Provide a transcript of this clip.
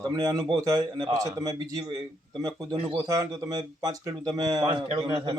તમને અનુભવ થાય અને પછી તમે બીજી તમે ખુદ અનુભવ થાય ને તો તમે પાંચ ખેડૂત તમે પાંચ ખેડૂતને.